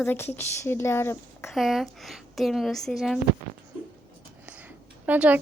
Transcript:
Buradaki kişiler karakterimi göstereceğim. Bence.